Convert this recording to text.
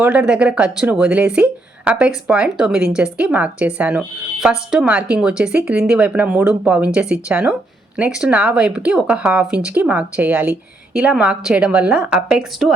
Shoulder దగ్గర ఖర్చును వదిలేసి అపెక్స్ పాయింట్ 9 ఇంచెస్కి మార్క్ చేశాను. ఫస్ట్ మార్కింగ్ వచ్చేసి క్రింది వైపున 3.25 ఇంచెస్ ఇచ్చాను. నెక్స్ట్ నా వైపుకి ఒక హాఫ్ ఇంచ్కి మార్క్ చేయాలి. ఇలా మార్క్ చేయడం వల్ల అపెక్స్ టు